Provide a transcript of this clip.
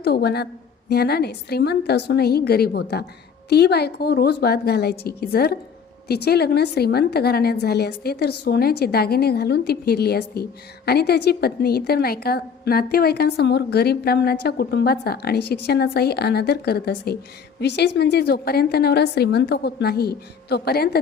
तो वनात ज्ञानाने श्रीमंत असूनही गरीब होता. ती बायको रोज वाद घालायची की जर तिचे लग्न श्रीमंत घराण्यात झाले असते तर सोन्याचे दागिने घालून ती फिरली असती आणि त्याची पत्नी इतर नातेवाईकांसमोर गरीब ब्राह्मणाच्या कुटुंबाचा आणि शिक्षणाचाही अनादर करत असे. विशेष म्हणजे जोपर्यंत नवरा श्रीमंत होत नाही तोपर्यंत.